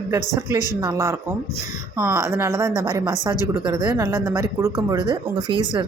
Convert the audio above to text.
Blood circulation நல்லாயிருக்கும். அதனால தான் இந்த மாதிரி மசாஜ் கொடுக்கறது. நல்லா இந்த மாதிரி கொடுக்கும் பொழுது உங்கள் ஃபேஸில்.